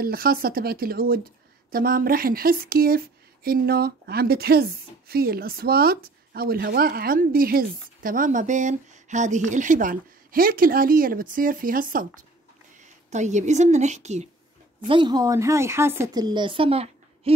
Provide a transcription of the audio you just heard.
الخاصة تبعت العود، تمام، رح نحس كيف إنه عم بتهز في الأصوات أو الهواء عم بيهز، تمام، ما بين هذه الحبال. هيك الآلية اللي بتصير فيها الصوت. طيب إذا بدنا نحكي زي هون، هاي حاسة السمع.